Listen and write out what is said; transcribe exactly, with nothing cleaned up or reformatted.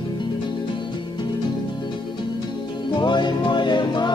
Moe moe.